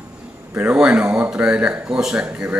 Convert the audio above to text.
Pero bueno, otra de las cosas que